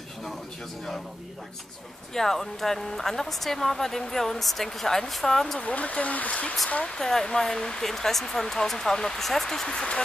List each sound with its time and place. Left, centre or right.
2.1 s speech: centre
5.6 s speech: left
6.8 s speech: left
7.9 s speech: centre
9.7 s speech: left